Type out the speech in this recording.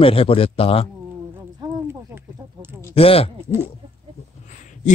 해버렸다. 그럼 상황버섯보다 더 좋은. 예.